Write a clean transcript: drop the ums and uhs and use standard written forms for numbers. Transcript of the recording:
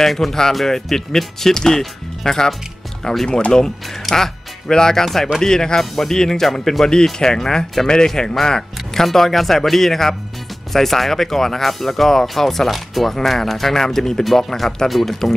รงทนทานเลยปิดมิดชิดดีนะครับเอารีโมทล้มอ่ะเวลาการใส่ body นะครับ body เนื่องจากมันเป็น body แข็งนะจะไม่ได้แข็งมากขั้นตอนการใส่ body นะครับ ใส่สายเข้าไปก่อนนะครับแล้วก็เข้าสลักตัวข้างหน้านะข้างหน้ามันจะมีเป็นบล็อกนะครับถ้าดูตรง